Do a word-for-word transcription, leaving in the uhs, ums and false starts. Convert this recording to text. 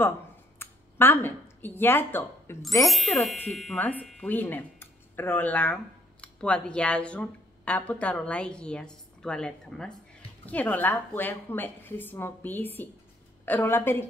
Λοιπόν, πάμε για το δεύτερο tip μας, που είναι ρολά που αδειάζουν από τα ρολά υγείας στην τουαλέτα μας και ρολά που έχουμε χρησιμοποιήσει, ρολά.